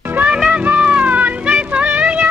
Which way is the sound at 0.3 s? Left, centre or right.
Centre.